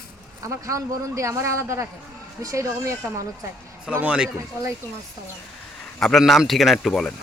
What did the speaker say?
আমার খাওয়ান বরণ দিয়ে আমার আলাদা রাখে, আমি সেই রকমই একটা মানুষ চাই। আসসালামু আলাইকুম। ওয়ালাইকুম আসসালাম। আপনার নাম ঠিকানা একটু বলেন।